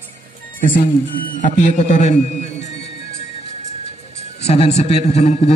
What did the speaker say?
Tising apiye kotoren saben seped hapanum ko.